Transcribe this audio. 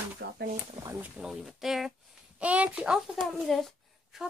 Drop any, so I'm just going to leave it there. And she also got me this.